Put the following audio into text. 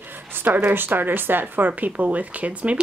Starter set for people with kids maybe.